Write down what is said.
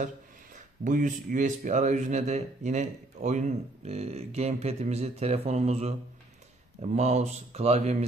Bu USB arayüzüne de yine oyun gamepad'imizi, telefonumuzu, mouse, klavyemizi.